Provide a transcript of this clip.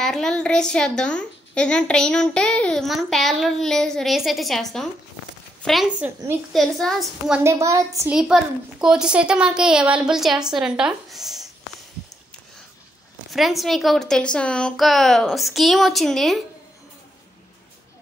Parallel race చేద్దాం. ఏదైనా train ఉంటే మనం ప్యారలల్ రేస్ అయితే చేస్తాం. ఫ్రెండ్స్, మీకు తెలుసా, వందే భారత్ స్లీపర్ కోచెస్ అయితే మనకి అవైలబుల్ చేస్తారంట. ఫ్రెండ్స్, మీకు ఒకటి తెలుసా, ఒక స్కీమ్ వచ్చింది.